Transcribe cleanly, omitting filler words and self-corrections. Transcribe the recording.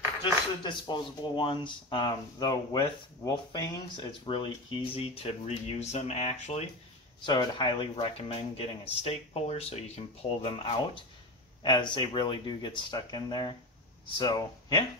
Just the disposable ones, though with Wolffangs, it's really easy to reuse them actually. So I'd highly recommend getting a stake puller so you can pull them out, as they really do get stuck in there. So yeah.